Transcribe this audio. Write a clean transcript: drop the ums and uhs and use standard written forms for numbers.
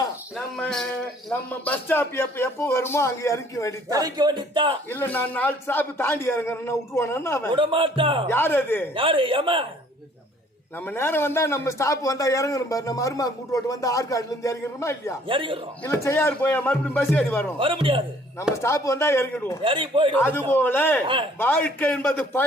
நம்ம நம்ம bus stop எப்ப எப்ப வருமோ அங்க இறக்க வேண்டியதுதான். இறக்க வேண்டியதுதான். இல்ல நான் 4 ஸ்டாப் தாண்டி இறங்குறேன்னா விட்டுருவானா அவன்? விடமாட்டான். யார் அது? யாரு? யம. நம்ம நேரம் வந்தா நம்ம ஸ்டாப் வந்தா இறங்குறோம் பாரு. நம்ம அருமா கூட்டு ஓட்டு வந்தா ஆற்காடுல இருந்து இறங்கிடுறோமா இல்லையா? இறங்கிடுறோம். இல்ல செய்யாறு போய் மறுபடியும் பஸ் ஏறி வரோம். வர முடியாது. நம்ம ஸ்டாப் வந்தா இறங்கிடுவோம். இறங்கி போயிடுவோம். அது போல வாழ்க்கை என்பது.